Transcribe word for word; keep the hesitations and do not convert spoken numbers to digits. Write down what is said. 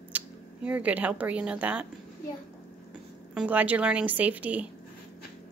You're a good helper, you know that? Yeah. I'm glad you're learning safety.